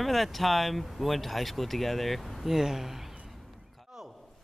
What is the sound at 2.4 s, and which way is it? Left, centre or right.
Speech, centre.